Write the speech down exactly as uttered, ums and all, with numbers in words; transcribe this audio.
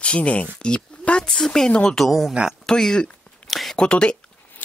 年一発目の動画ということで、